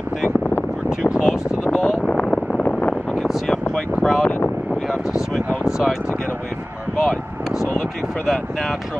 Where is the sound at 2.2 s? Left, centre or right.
Centre.